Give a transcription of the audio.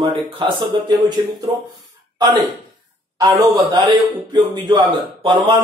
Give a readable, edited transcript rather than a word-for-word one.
માટે ખાસ અગત્યનું છે મિત્રો. અને આનો વધારે ઉપયોગ બીજો આગળ પરમાણુ.